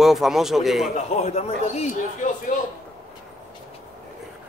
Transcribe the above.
Juego famoso que... Jorge también aquí.